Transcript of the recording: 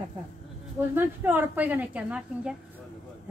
O'zim kuchli og'rib qo'ygan ekan mana shunga.